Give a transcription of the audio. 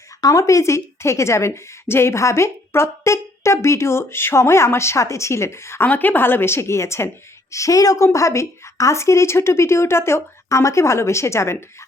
আমার পেজেই থেকে যাবেন। যেইভাবে প্রত্যেকটা ভিডিও সময় আমার সাথে ছিলেন, আমাকে ভালোবেসে গিয়েছেন, সেই রকমভাবেই আজকের এই ছোট্ট ভিডিওটাতেও আমাকে ভালোবেসে যাবেন।